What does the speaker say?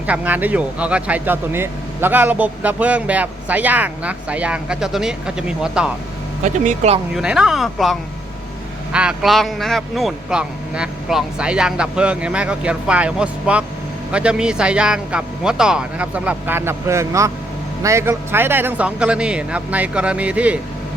ทำงานได้อยู่เขาก็ใช้เจ้าตัวนี้ แล้วก็ระบบดับเพลิงแบบสายยางนะสายยางก็เจ้าตัวนี้เขาจะมีหัวต่อเขาจะมีกล่องอยู่ไหนเนาะกล่อง กล่องนะครับนู่นกล่องนะกล่องสายยางดับเพลิงเห็นไหมเขาเขียน fire hose box ก็จะมีสายยางกับหัวต่อนะครับสำหรับการดับเพลิงเนาะในใช้ได้ทั้งสองกรณีนะครับในกรณีที่